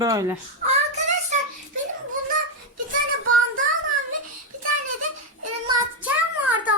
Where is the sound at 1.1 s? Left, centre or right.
Right.